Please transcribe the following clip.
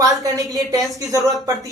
करने के लिए टेंस की जरूरत पड़ती।